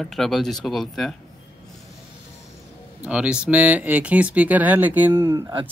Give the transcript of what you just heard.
Trouble जिसको बोलते हैं। और इसमें एक ही स्पीकर है, लेकिन।